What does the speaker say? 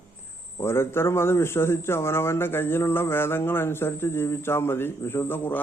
ഓരോരുത്തരും അത് വിശ്വസിച്ച് അവനവന്റെ കയ്യിലുള്ള വേദങ്ങളനുസരിച്ച് ജീവിച്ചാൽ മതി. വിശുദ്ധ ഖുർആൻ.